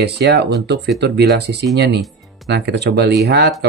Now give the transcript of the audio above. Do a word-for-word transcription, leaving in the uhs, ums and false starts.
Guys ya untuk fitur bilah sisinya nih. Nah, kita coba lihat.